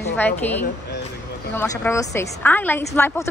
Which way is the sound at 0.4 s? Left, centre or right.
Centre.